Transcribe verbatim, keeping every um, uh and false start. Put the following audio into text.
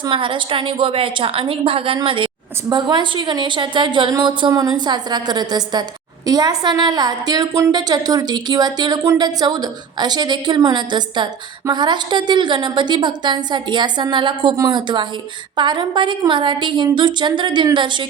महाराष्ट्र आणि गोव्याच्या अनेक भागांमध्ये भगवान श्री गणेशाचा जन्मोत्सव म्हणून साजरा करत असतात. या सणाला तिळकुंड चतुर्थी किंवा तिळकुंड चौथ असे देखील म्हणत असतात. महाराष्ट्रातील गणपती भक्तांसाठी या सणाला खूप महत्त्व आहे. पारंपरिक मराठी हिंदू चंद्र दिनदर्शिका.